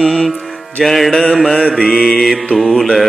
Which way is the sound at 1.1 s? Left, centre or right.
Centre.